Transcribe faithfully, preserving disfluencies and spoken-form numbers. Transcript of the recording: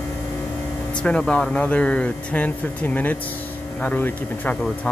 It's been about another ten fifteen minutes. Not really keeping track of the time.